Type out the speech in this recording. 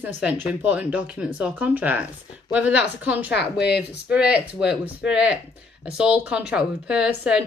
Venture, important documents or contracts. Whether that's a contract with spirit, to work with spirit, a soul contract with a person.